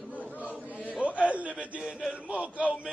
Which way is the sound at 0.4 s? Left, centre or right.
Right.